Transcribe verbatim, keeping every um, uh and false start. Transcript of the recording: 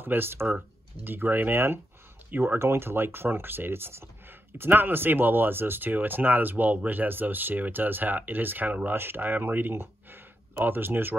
Alchemist or D Gray Man, you are going to like Chrono Crusade. It's it's not on the same level as those two. It's not as well written as those two. It does have it is kind of rushed. I am reading author's notes.